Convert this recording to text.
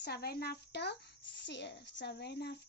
7 after 7 after.